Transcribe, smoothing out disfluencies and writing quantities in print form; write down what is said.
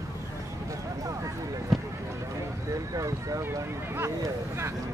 हमको खुशी लगा, हम तेल का हिसाब बढ़ाने के लिए ही आए।